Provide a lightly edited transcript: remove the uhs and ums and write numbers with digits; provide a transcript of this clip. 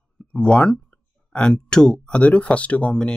1 and 2 അതൊരു first.